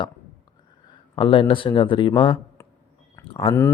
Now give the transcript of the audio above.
அல்லாஹ் என்ன செஞ்சான் தெரியுமா?